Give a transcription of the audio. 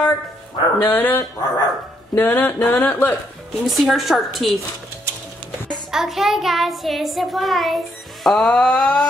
No, no, no, no, no, no. Look, you can see her shark teeth. Okay, guys, here's the surprise. Oh.